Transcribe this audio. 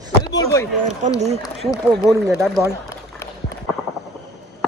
பந்து super bowling, dot ball.